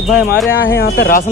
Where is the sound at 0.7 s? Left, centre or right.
Left.